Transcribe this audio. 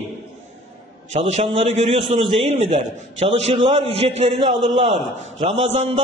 Çalışanları görüyorsunuz değil mi der. Çalışırlar, ücretlerini alırlar. Ramazan'da